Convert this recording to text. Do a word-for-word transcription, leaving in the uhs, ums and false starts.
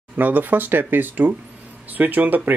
Now the first step is to switch on the printer.